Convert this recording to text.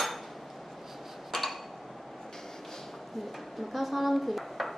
네, 그러니까 사람들이.